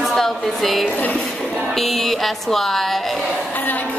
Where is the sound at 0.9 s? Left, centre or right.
Left.